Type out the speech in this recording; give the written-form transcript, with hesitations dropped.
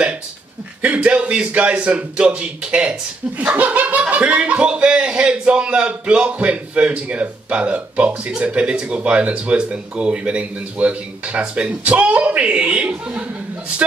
Who dealt these guys some dodgy ket? Who put their heads on the block when voting in a ballot box? It's a political violence worse than gory when England's working class, when Tory!